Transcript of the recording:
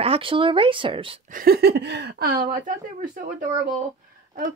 Actual erasers. I thought they were so adorable.